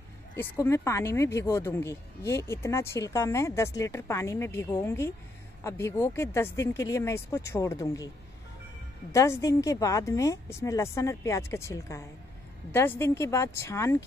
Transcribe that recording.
इसको मैं पानी में भिगो दूंगी। ये इतना छिलका मैं 10 लीटर पानी में भिगोऊंगी। अब भिगो के 10 दिन के लिए मैं इसको छोड़ दूंगी। 10 दिन के बाद में इसमें लहसुन और प्याज का छिलका है। 10 दिन के बाद छान।